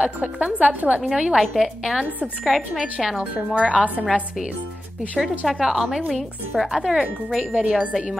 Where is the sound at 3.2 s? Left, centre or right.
Right.